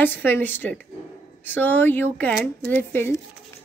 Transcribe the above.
Has finished it. So you can refill.